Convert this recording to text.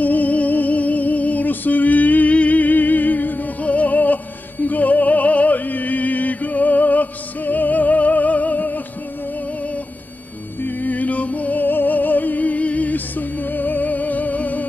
ვინღა გაიგებს ახლა ვინ მოისმენს.